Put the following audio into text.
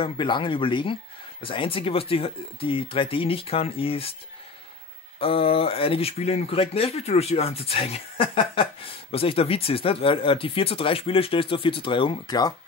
Belangen überlegen. Das Einzige, was die 3D nicht kann, ist, einige Spiele im korrekten Aspect Ratio anzuzeigen. Was echt ein Witz ist, nicht? Weil die 4:3 Spiele stellst du auf 4:3 um, klar.